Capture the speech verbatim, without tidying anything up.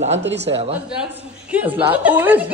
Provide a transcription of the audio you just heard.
अज़लान तो नहीं सोया वा? अज़लान ओए।